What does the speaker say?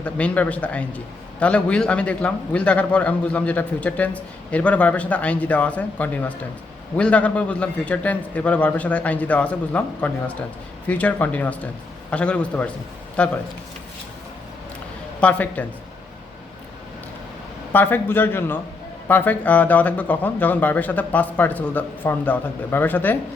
Main ভার্বের সাথে ING. তাহলে উইল আমি দেখলাম, উইল দেখার পর আমি বুঝলাম যে এটা ফিউচার টেন্স। এরপরে ভার্বের সাথে আইএনজি দেওয়া আছে, continuous tense. Will দেখার পর বুঝলাম ফিউচার টেন্স, এরপরে ভার্বের সাথে আইএনজি দেওয়া আছে, বুঝলাম continuous tense, future continuous tense. আশা করি বুঝতে পারছি। তারপরে perfect tense. Perfect বোঝার জন্য পারফেক্ট দেওয়া থাকবে কখন? যখন ভার্বের সাথে past participle form দেওয়া থাকবে, ভার্বের সাথে।